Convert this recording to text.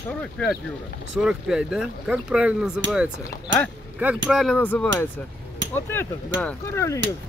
45, Юра. 45, да? Как правильно называется? А? Как правильно называется? Вот это? Да. Королевский.